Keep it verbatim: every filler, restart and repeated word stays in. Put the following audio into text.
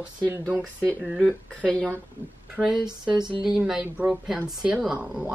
Sourcils, donc c'est le crayon Precisely My Brow Pencil.